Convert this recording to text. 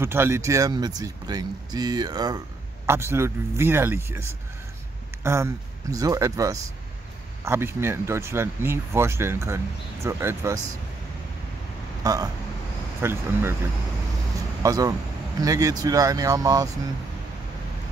Totalitären mit sich bringt, die absolut widerlich ist. So etwas habe ich mir in Deutschland nie vorstellen können. So etwas, völlig unmöglich. Also mir geht's wieder einigermaßen.